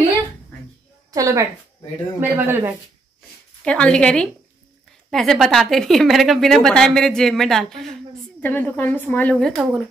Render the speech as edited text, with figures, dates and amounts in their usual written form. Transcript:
चलो बैठ मेरे बगल में बैठ। क्या अंजलि कह रही पैसे बताते नहीं है, मैंने कहा बिना बताए मेरे जेब में डाल। जब मैं दुकान में सामान लूंगी ना तब।